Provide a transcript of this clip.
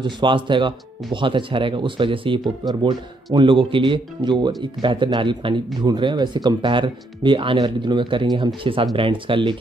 जो स्वास्थ्य हैगा वो बहुत अच्छा रहेगा। उस वजह से ये पेपर बोट उन लोगों के लिए जो एक बेहतर नारियल पानी ढूंढ रहे हैं। वैसे कंपेयर भी आने वाले दिनों में करेंगे हम 6-7 ब्रांड्स का लेके।